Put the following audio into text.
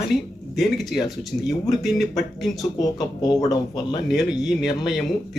కానీ దేనికి చేయాల్సి వచ్చింది? ఎవరు దీన్ని పట్టించుకోకపోవడం వల్ల నేను ఈ నిర్ణయము.